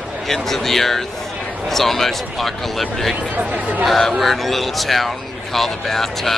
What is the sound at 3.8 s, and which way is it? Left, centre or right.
Speech, centre.